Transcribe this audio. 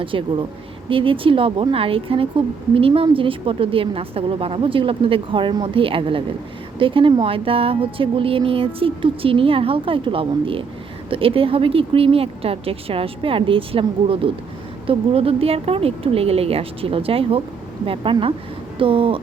মরিচের গুঁড়ো দিয়ে দিয়েছি লবণ। আর এখানে খুব মিনিমাম জিনিসপত্র দিয়ে আমি নাস্তাগুলো বানাবো, যেগুলো আপনাদের ঘরের মধ্যেই অ্যাভেলেবেল। তো এখানে ময়দা হচ্ছে গুলিয়ে নিয়েছি, একটু চিনি আর হালকা একটু লবণ দিয়ে। তো এতে হবে কি ক্রিমি একটা টেক্সচার আসবে। আর দিয়েছিলাম গুঁড়ো দুধ। তো গুঁড়ো দুধ দেওয়ার কারণে একটু লেগে লেগে আসছিলো, যাই হোক ব্যাপার না। তো।